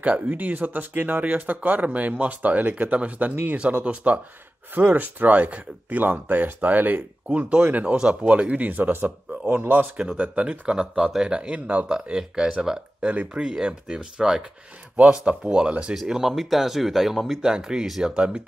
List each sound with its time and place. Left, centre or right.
0.0 s speech: right
9.9 s speech: centre
10.8 s speech: centre
15.0 s speech: right